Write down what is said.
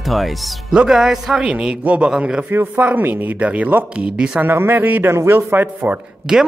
Toys. Lo guys, hari ini gue bakal nge-review Farm ini dari Loki, desainer Mary dan Wilfried Ford. Game.